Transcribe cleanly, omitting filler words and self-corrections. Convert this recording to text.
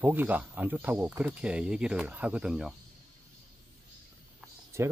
보기가 안 좋다고 그렇게 얘기를 하거든요. 제가.